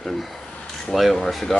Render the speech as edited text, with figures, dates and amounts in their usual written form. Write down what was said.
And lay over our cigar.